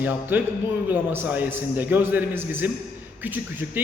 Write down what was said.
Yaptık. Bu uygulama sayesinde gözlerimiz bizim küçük küçük değil.